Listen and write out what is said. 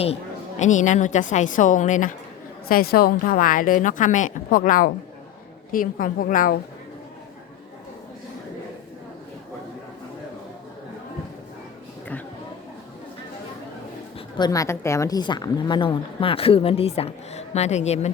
ไอ้นี่นะหนูจะใส่ซองเลยนะ ใส่ซองถวายเลยเนาะค่ะแม่พวกเรา ทีมของพวกเรา ค่ะ เพิ่นมาตั้งแต่วันที่3นะมานอนมาคืนวันที่3มาถึงเย็นวัน